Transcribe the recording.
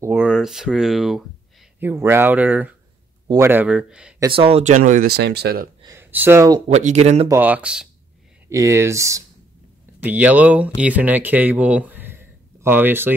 or through a router, whatever. It's all generally the same setup. So what you get in the box is the yellow Ethernet cable, obviously.